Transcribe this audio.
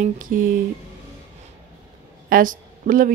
कि मतलब।